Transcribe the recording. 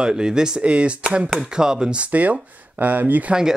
This is tempered carbon steel. You can get